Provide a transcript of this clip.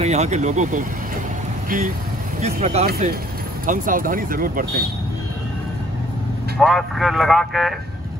यहाँ के लोगों को कि किस प्रकार से हम सावधानी जरूर बरतें। मास्क लगा के।